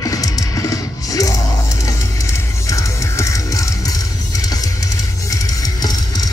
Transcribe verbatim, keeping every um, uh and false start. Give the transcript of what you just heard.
(no speech)